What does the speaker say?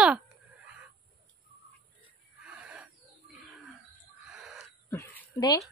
ദേ.